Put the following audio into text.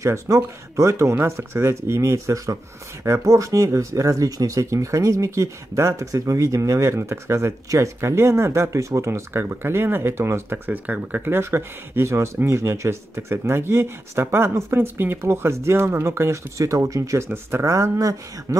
Часть ног, то это у нас, так сказать, имеется что? Поршни, различные всякие механизмики, да, так сказать, мы видим, наверное, так сказать, часть колена, да, то есть вот у нас как бы колено, это у нас, так сказать, как бы кокляшка, здесь у нас нижняя часть, так сказать, ноги, стопа, ну, в принципе, неплохо сделано, но, конечно, все это очень честно странно, но.